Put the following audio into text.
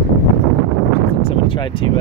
Somebody tried to